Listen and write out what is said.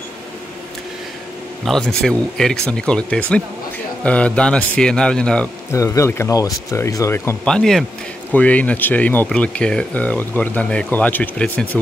Nalazim se u Ericsson Nikole Tesli. Danas je najavljena velika novost iz ove kompanije, koju je inače imao prilike od Gordane Kovačević, predsjednice.